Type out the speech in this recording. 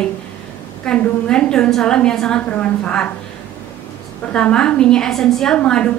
Kandungan daun salam yang sangat bermanfaat. Pertama, minyak esensial mengandung